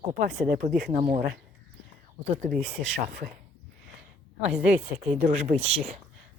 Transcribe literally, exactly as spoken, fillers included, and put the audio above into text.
Купався, да й побіг на море. Ото тобі всі шафи. Ось дивіться, який дружбичик.